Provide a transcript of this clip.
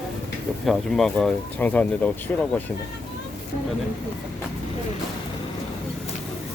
옆에 아줌마가 장사 안 된다고 치우라고 하시네. 네.